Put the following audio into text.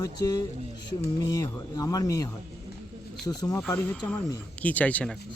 হচ্ছে মেয়ে হয়, আমার মেয়ে হয়, সুষমা পাড়ি হচ্ছে আমার মেয়ে। কি চাইছেন এখন?